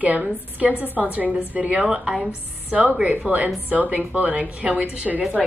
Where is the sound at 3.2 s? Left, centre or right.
Right.